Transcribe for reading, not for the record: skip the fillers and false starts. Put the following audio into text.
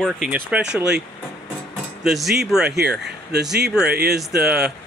Working, especially the Zebra here. The Zebra is the